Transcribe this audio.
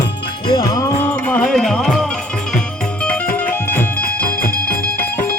એ હા મહેશ, હા.